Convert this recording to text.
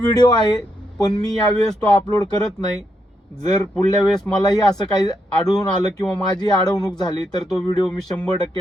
Video आहे, पण मी यावेळेस तो अपलोड करत नाही. जर पुढल्या वेळेस मलाही असं काही आढळून आलं किंवा माझी अडवणूक झाली तर तो व्हिडिओ मी 100%